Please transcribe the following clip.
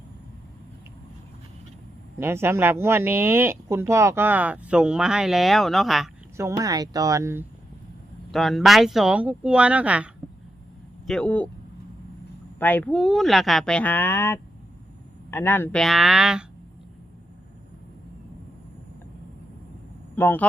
และสำหรับงวดนี้คุณพ่อก็ส่งมาให้แล้วเนาะค่ะ ส่งมาให้ตอนบ่าย 2 กว่าๆ เนาะค่ะ เจ๊อุไปพู้นล่ะค่ะ ไปหา อันนั้น ไปหาหม่องเขา